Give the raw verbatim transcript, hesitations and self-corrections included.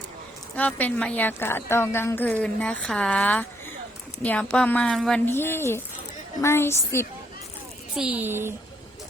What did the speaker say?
ก็เป็นบรรยากาศตอนกลางคืนนะคะ เดี๋ยวประมาณวันที่ ไม่สิบ สี่